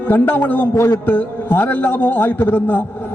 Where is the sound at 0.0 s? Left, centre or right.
Centre.